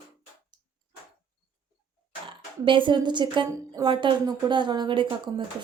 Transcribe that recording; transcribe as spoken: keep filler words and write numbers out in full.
ಬೇಯಿಸಿರೋಂಥ chicken ವಾಟರ್ನು ಕೂಡ ಅದರೊಳಗಡೆ ಹಾಕ್ಕೊಬೇಕು.